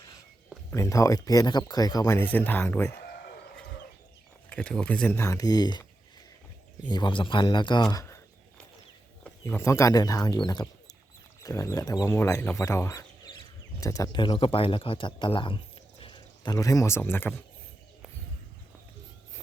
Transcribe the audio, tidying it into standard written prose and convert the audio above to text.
เรนทัลเอ็กเพรสนะครับ เคยเข้ามาในเส้นทางด้วย ก็ถือว่าเป็นเส้นทางที่ มีความสำคัญแล้วก็ มีความต้องการเดินทางอยู่นะครับ ก็เหลือแต่ว่าเมื่อไหร่รฟท จะจัดเดินรถเข้าไปแล้วก็จัดตาราง ตารถให้เหมาะสมนะครับ